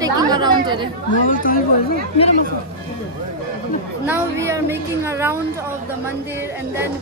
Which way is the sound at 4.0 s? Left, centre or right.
Centre.